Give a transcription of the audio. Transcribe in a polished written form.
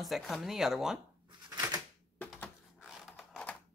That come in the other one.